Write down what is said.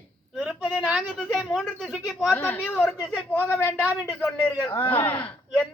இருப்பது நான்கு திசை, மூன்று திசைக்கு போ தம்பி, ஒரு திசை போக வேண்டாம் என்று சொன்னீர்கள்.